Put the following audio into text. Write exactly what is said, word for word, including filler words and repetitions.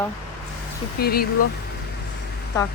Чупірідло. Так.